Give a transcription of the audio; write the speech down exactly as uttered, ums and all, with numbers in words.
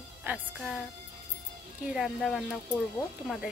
আজকা কি রান্না বান্না করব তোমাদের।